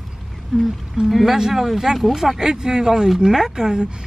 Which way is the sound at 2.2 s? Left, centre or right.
Centre.